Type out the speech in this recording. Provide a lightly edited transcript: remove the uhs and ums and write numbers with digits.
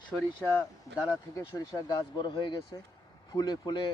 সরিষা দানা থেকে সরিষা গাছ বড় হয়ে গেছে, ফুলে ফুলে।